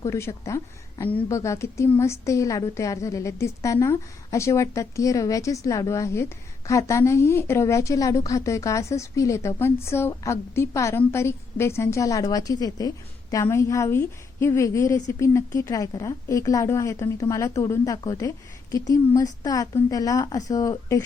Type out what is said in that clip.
करू शकता. आणि बघा किती मस्त हे लाडू तयार झालेले आहेत. दिसताना असे वाटतात की हे रव्याचेच लाडू आहेत, खातानाही रव्याचे लाडू खातोय का असंच फील येतं, पण चव अगदी पारंपरिक बेसनच्या लाडवाचीच येते. त्यामुळे ह्यावेळी ही वेगळी रेसिपी नक्की ट्राय करा. एक लाडू आहे तो मी तुम्हाला तोडून दाखवते, किती मस्त आतून त्याला असं.